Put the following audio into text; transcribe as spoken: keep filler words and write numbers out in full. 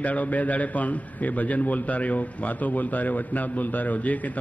દાડો બે દાડે પણ એ ભજન બોલતા રહ્યો, વાતો બોલતા રહ્યો, વચનામૃત બોલતા રહ્યો, જે કંઈ.